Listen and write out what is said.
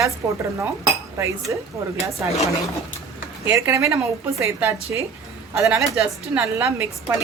Class போட்டிருந்தோம் rice, ஒரு class add பண்ணியிருக்கோம். ஏற்கனவே நம்ம உப்பு சேர்த்தாச்சு, அதனால் ஜஸ்ட்டு நல்லா மிக்ஸ் பண்ணி.